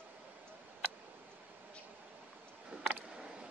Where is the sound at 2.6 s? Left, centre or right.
Centre.